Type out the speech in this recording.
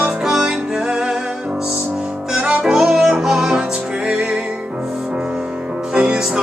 Of kindness that our poor hearts crave. Please.